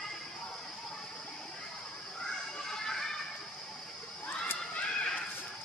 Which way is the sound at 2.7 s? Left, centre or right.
Centre.